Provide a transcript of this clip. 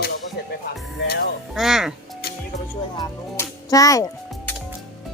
เราก็เสร็จไปผักแล้ว อ่า ทีนี้ก็ไปช่วยงานนู่น ใช่